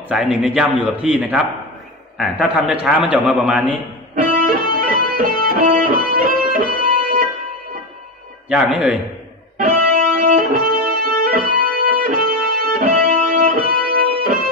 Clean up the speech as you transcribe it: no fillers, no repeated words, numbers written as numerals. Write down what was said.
สายหนึ่งเนี่ยย่ำอยู่กับที่นะครับ ถ้าทำช้าๆมันจะออกมาประมาณนี้ ยากไหมเอ่ย